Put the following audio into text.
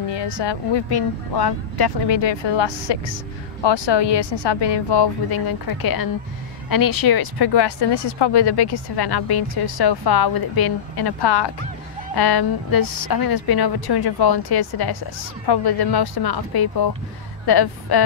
Years. I've definitely been doing it for the last 6 or so years since I've been involved with England cricket, and each year it's progressed, and this is probably the biggest event I've been to so far, with it being in a park. I think there's been over 200 volunteers today, so that's probably the most amount of people that have